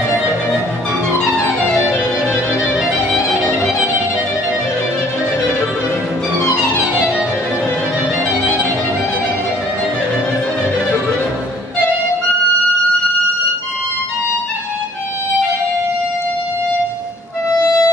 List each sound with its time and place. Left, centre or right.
17.6 s music: left